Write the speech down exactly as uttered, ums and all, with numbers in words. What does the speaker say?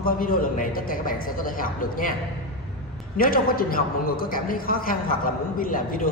Qua video lần này tất cả các bạn sẽ có thể học được nha. Nếu trong quá trình học mọi người có cảm thấy khó khăn hoặc là muốn Pin làm video.